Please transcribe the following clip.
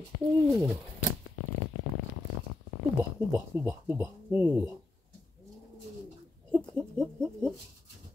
Oba, oba, oba, oba, oh. Hop, hop, hop, hop, hop.